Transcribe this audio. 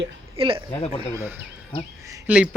இல்லை. சேதப்படுத்தக்கூடாது. இல்லை, இப்போ.